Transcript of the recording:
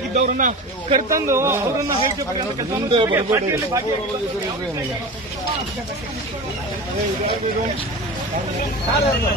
ಇದ್ದವರನ್ನ ಕರ್ತಂದು ಅವರನ್ನ ಹೇಳಿಕೆ ಪಡೆಯುವಂತ ಕೆಲಸವನ್ನು ಪಾರ್ಟಿಯಲ್ಲಿ ಭಾಗಿಯಾಗಿದ್ದಂಥವ್ರು ಯಾವ ರೀತಿಯಾಗಿ.